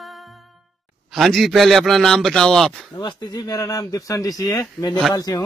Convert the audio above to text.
हाँ जी, पहले अपना नाम बताओ आप। नमस्ते जी, मेरा नाम दीपसन डीसी है, मैं नेपाल से हूँ।